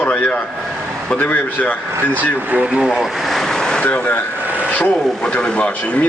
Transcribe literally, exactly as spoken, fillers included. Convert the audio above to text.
Я подивився кінцівку одного телешоу по телебаченню. Мені